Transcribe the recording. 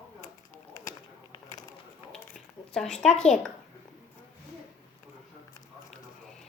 Coś takiego.